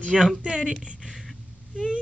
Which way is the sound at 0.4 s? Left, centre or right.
Right.